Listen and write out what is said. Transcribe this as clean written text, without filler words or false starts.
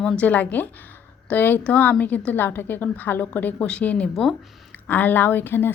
যে লাগে। তো এই তো আমি কিন্তু লাউটাকে এখন ভালো করে কষিয়ে নেব। আর লাউ এখানে।